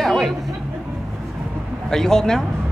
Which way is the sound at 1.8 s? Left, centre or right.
Centre.